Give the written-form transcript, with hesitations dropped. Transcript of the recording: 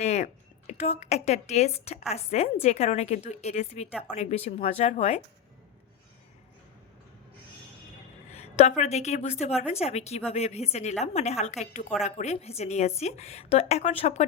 টক একটা টেস্ট আছে, যে কারণে কিন্তু এই রেসিপিটা অনেক বেশি মজার হয়। তো আপনারা দেখেই বুঝতে পারবেন যে আমি কিভাবে ভেজে নিলাম, মানে হালকা একটু কড়া করে ভেজে নিয়েছি। তো এখন সবকটা